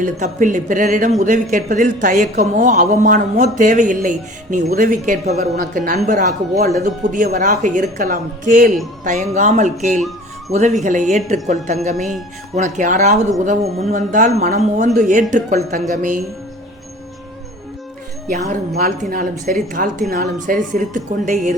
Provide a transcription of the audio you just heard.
தப்பில்லை. பிறரிடம் உதவி கேட்பதில் தயக்கமோ அவமானமோ தேவையில்லை. நீ உதவி கேட்பவர் உனக்கு நண்பராகவோ அல்லது புதியவராக இருக்கலாம். கேள், தயங்காமல் கேள். உதவிகளை ஏற்றுக்கொள் தங்கமே. உனக்கு யாராவது உதவ முன்வந்தால் மனம் உவந்து ஏற்றுக்கொள் தங்கமே. யாரும் வாழ்த்தினாலும் சரி தாழ்த்தினாலும் சரி சிரித்துக்கொண்டே இரு.